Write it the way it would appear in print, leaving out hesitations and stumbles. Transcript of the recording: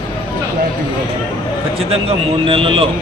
ఖచ్చితంగా 3 నెలల్లో.